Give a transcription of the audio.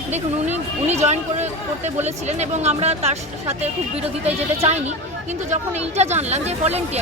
দেখুন, উনি জয়েন করতে বলেছিলেন এবং আমরা তার সাথে খুব বিরোধিতায় যেতে চাইনি, কিন্তু যখন এইটা জানলাম যে ভলেন্টিয়ার।